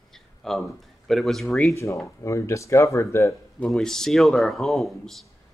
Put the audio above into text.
But it was regional, and we've discovered that when we sealed our homes,